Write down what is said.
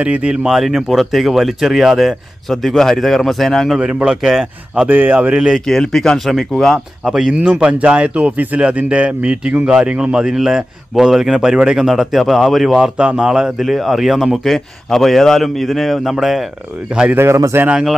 രീതിയിൽ മാലിന്യം പുറത്തേക്ക് വലിച്ചെറിയാതെ ശ്രദ്ധിക്കുക. ഹരിതകർമ്മസേനാംഗങ്ങൾ വരുമ്പോഴൊക്കെ അത് അവരിലേക്ക് ഏൽപ്പിക്കാൻ ശ്രമിക്കുക. അപ്പോൾ ഇന്നും പഞ്ചായത്ത് ഓഫീസിൽ അതിന്റെ മീറ്റിങ്ങും കാര്യങ്ങളും അതിനുള്ള ബോധവൽക്കരണ പരിപാടിയൊക്കെ നടത്തി. അപ്പോൾ ആ ഒരു വാർത്ത നാളെ ഇതിൽ അറിയാം നമുക്ക്. അപ്പോൾ ഏതായാലും ഇതിന് നമ്മുടെ ഹരിതകർമ്മസേനാംഗങ്ങൾ.